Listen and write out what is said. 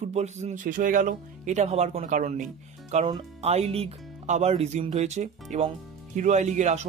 Football season শেষ হয়ে গেল এটা ভাবার কোনো কারণ নেই, কারণ I league আবার রিজিউমড হয়েছে এবং হিরো I লিগের আসর।